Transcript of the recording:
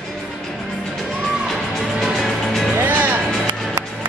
Yeah.